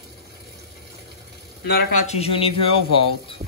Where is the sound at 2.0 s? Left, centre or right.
Left.